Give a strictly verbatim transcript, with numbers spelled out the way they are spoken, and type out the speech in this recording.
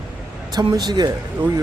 천문시계 여기.